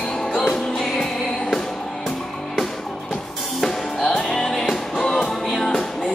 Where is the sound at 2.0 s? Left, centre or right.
Centre.